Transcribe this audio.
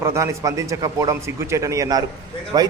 ప్రధాని స్పందించకపోవడం సిగ్గుచేటని అన్నారు.